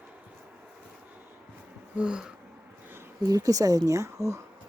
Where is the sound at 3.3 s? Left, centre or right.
Right.